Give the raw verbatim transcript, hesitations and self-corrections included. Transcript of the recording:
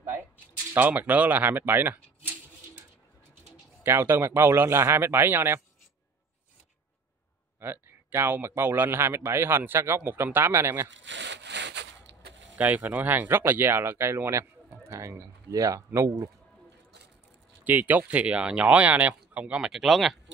Tới mặt đỡ là hai mét bảy nè. Cao từ mặt bầu lên là hai mét bảy nha anh em. Đấy, cao mặt bầu lên là hai mét bảy, hoành sát gốc một trăm tám mươi anh em nha. Cây phải nói hàng rất là già là cây luôn anh em. Hàng già nu luôn. Chi chốt thì nhỏ nha anh em, không có mặt cắt lớn nha.